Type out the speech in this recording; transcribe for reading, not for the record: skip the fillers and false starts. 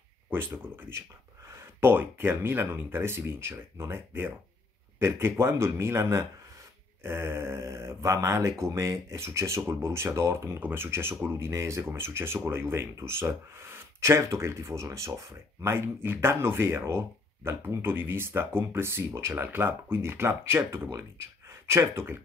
Questo è quello che dice il club. Poi, che al Milan non interessi vincere, non è vero. Perché quando il Milan va male, come è successo col Borussia Dortmund, come è successo con l'Udinese, come è successo con la Juventus, certo che il tifoso ne soffre, ma il danno vero, dal punto di vista complessivo, ce l'ha il club. Quindi il club certo che vuole vincere, certo che il